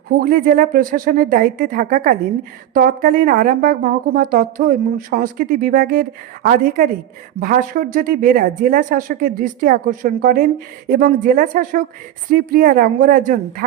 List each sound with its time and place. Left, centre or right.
0.2 s a woman's voice: right